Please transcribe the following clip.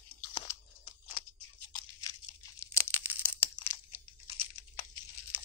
(no speech)